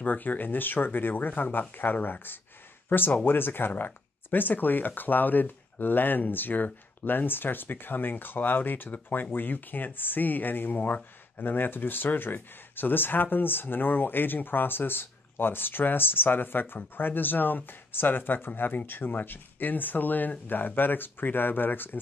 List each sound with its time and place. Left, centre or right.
0.0 s speech: left